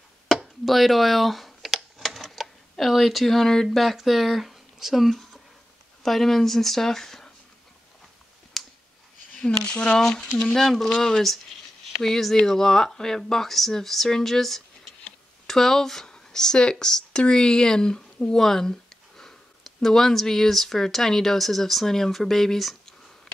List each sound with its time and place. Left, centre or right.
0.3 s computer keyboard: centre
3.7 s speech: centre
8.6 s clicking: centre
9.7 s speech: left
9.9 s speech: centre